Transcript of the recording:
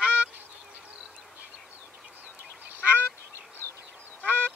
(no speech)